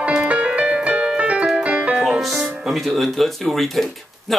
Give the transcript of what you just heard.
Close. Let's do a retake. No.